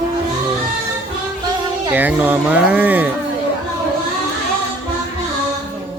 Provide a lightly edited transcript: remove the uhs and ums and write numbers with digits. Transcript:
แกงหน่อไม้